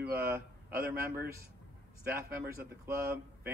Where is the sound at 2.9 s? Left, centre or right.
Right.